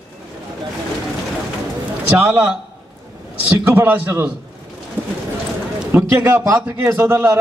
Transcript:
చాలా సిగ్గుపడాల్సిన రోజు. ముఖ్యంగా పాత్రికేయ సోదరులారా.